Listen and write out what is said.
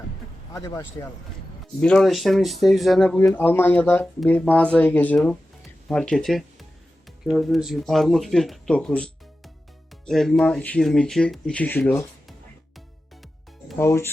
Hadi başlayalım. Birol Eşlem'in isteği üzerine bugün Almanya'da bir mağazayı geziyorum. Marketi. Gördüğünüz gibi armut 1.49, elma 2.22, 2 kilo. Havuç.